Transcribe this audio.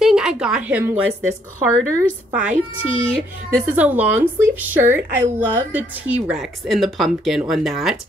Thing I got him was this Carter's 5T. This is a long sleeve shirt. I love the T-Rex and the pumpkin on that.